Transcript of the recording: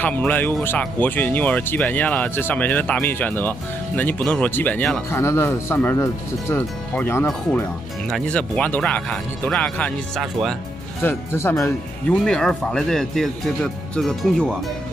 看不出来有啥过去。你说几百年了，这上面写的大明宣德，那你不能说几百年了。看它这上面这包浆的厚了。那你这不管都这样看，你都这样看，你咋说呀？这上面由内而发的这个铜锈啊。